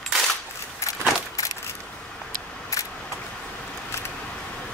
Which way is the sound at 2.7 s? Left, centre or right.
Left.